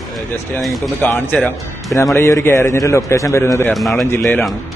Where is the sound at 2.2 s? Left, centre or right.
Left.